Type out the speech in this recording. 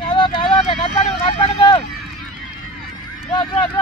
அது ஓகே, அது okay. Cut பண்ணுங்க, கட் பண்ணுங்க. Throw, throw, throw.